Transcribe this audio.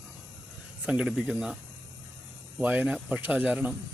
സംഘടിപ്പിക്കുന്ന വായന പക്ഷാചരണം.